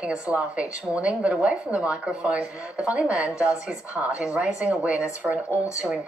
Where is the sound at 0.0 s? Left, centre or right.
Centre.